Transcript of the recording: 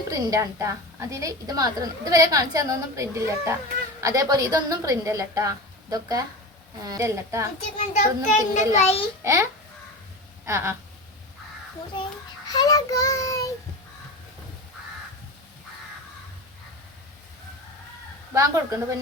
പ്രിന്റാണ് കേട്ടാ. അതിൽ ഇത് മാത്രം ഇതുവരെ കാണിച്ചു തന്നൊന്നും പ്രിന്റ് ഇല്ല കേട്ടാ. അതേപോലെ ഇതൊന്നും പ്രിന്റ് അല്ല കേട്ടാ. ഇതൊക്കെ അല്ല കേട്ടാ, ഇതൊന്നും പ്രിന്റ് അല്ല. ആ ആ Hello guys. Bank കൊടുക്കണ്ട.